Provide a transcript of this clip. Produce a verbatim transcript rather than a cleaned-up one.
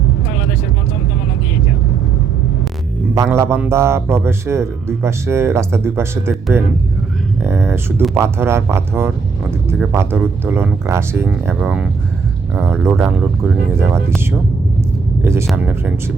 বাংলাদেশের পঞ্চমতম নদী এটা। বাংলাবান্ধা প্রবেশের দুই পাশে, রাস্তার দুই পাশে দেখবেন শুধু পাথর আর পাথর, নদীর থেকে পাথর উত্তোলন, ক্রাশিং এবং লোড আনলোড করে নিয়ে যাওয়া দৃশ্য। এই যে সামনে ফ্রেন্ডশিপ।